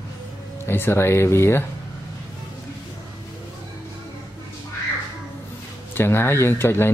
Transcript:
ហើយសេរីវាចឹងហើយយើងចុចឡើង។